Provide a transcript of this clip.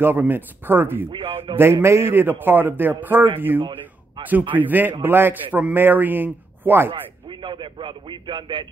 Government's purview. They made it a part of their purview to prevent blacks from marrying whites. Right. We know that, brother. We've done that.